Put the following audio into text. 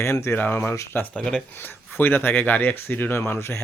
দেখেন যে মানুষ রাস্তাঘাটে ফইরা থাকে, গাড়ি অ্যাক্সিডেন্ট হয়, মানুষের।